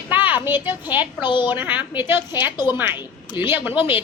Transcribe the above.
ต้า Major Cat Pro นะคะ Major Cat ตัวใหม่ หรือเรียกมันว่าเม